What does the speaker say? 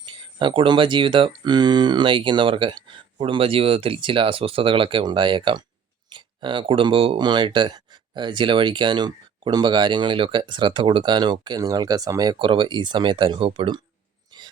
കുടുംബജീവിതം നയിക്കുന്നവർക്ക് കുടുംബജീവിതത്തിൽ ചില അസ്വസ്ഥതകളൊക്കെ ഉണ്ടായേക്കാം. കുടുംബവുമായിട്ട് ചിലവഴിക്കാനും കുടുംബകാര്യങ്ങളിലൊക്കെ ശ്രദ്ധ കൊടുക്കാനും ഒക്കെ നിങ്ങൾക്ക് സമയക്കുറവ് ഈ സമയത്ത് അനുഭവപ്പെടും.